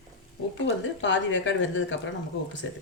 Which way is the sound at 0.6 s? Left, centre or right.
Left.